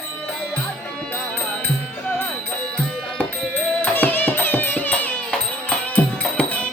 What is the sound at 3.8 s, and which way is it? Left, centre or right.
Music, left.